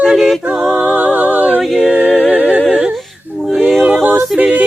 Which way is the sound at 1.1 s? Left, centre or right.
Right.